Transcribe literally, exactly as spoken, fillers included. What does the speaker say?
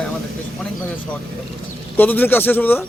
আমাদেরকে অনেকভাবে সহযোগিতা করছে। কতদিন কাজ শেষ হবে দাদা?